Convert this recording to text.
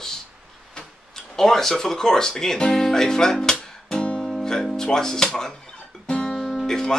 Alright, so for the chorus, again, A flat, okay, twice this time, F minor.